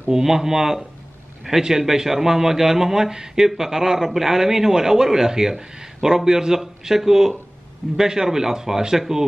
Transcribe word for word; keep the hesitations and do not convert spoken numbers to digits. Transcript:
ومهما حكى البشر، مهما قال، مهما يبقى قرار رب العالمين هو الأول والأخير. وربي يرزق شكو بشر بالأطفال، شكو.